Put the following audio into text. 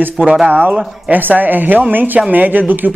Por hora aula. Essa é realmente a média do que o